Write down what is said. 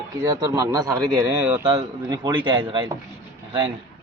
কি যা তোর মাগনা চাকরি দিয়ে রে, ওটা তুমি পড়িতে আইজ কাইল, দেখাই নি।